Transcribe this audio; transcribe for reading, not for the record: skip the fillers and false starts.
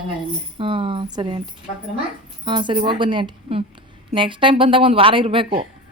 ಹಾಂ, ಸರಿ ಆಂಟಿ. ಹಾಂ, ಸರಿ, ಹೋಗಿ ಬನ್ನಿ ಆಂಟಿ. ಹ್ಞೂ, ನೆಕ್ಸ್ಟ್ ಟೈಮ್ ಬಂದಾಗ ಒಂದು ವಾರ ಇರಬೇಕು.